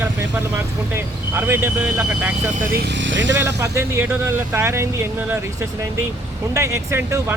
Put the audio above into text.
పేపర్లు మార్చుకుంటే 60-70 వేల దాకా ట్యాక్స్ వస్తుంది. 2018 7 నెలల తయారైంది, 8 నెలల రిజిస్ట్రేషన్ అయింది. Hyundai Xcent.